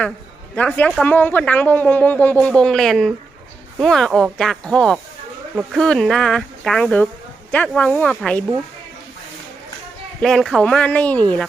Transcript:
เสียงกระโมงเพิ่นดังบงบงบงบงบงบงแล่น งัวออกจากคอกเมื่อคืนนะคะกลางดึกจักว่างัวไผบุ แล่นเข้ามาในนี่ล่ะ